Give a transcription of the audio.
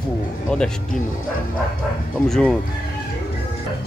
Nordestino. Tamo junto.